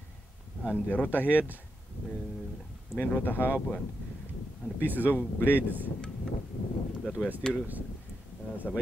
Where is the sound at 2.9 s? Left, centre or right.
Left.